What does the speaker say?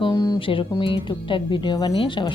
সেরকমই টুকটাক ভিডিও বানিয়ে সবার।